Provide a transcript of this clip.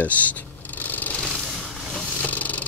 List.